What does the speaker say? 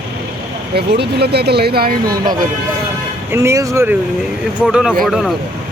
এ photo তুলে তো এত লাই আঁই ন করি। নিউজ গরি, ফটো ন, ফটো ন।